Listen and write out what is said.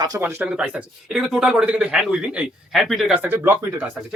750 টাকা কিন্তু প্রাইস থাকছে। এটা কিন্তু টোটাল বডিতে কিন্তু হ্যান্ড উইভিং, এই হ্যান্ড প্রিন্টের কাজ থাকছে, ব্লক প্রিন্টের কাজ থাকছে।